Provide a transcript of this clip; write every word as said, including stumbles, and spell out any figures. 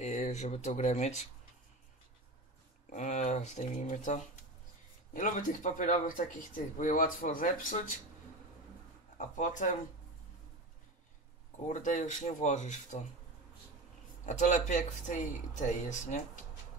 Żeby tą grę mieć. Eee, zdejmijmy to. Nie lubię tych papierowych takich tych, bo je łatwo zepsuć. A potem, kurde, już nie włożysz w to. A to lepiej, jak w tej, tej jest, nie?